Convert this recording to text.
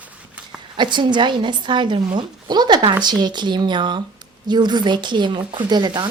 Açınca yine Sailor Moon. Buna da ben şey ekleyeyim ya. Yıldız ekleyeyim o kurdeleden.